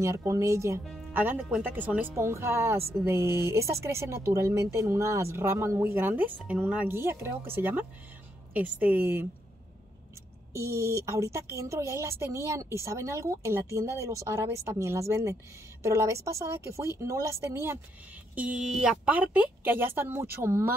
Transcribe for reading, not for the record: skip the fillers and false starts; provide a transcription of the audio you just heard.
Con ella. Hagan de cuenta que son esponjas de... Estas crecen naturalmente en unas ramas muy grandes, en una guía creo que se llaman. Y ahorita que entro y ahí las tenían. Y ¿saben algo? En la tienda de los árabes también las venden. Pero la vez pasada que fui no las tenían. Y aparte que allá están mucho más.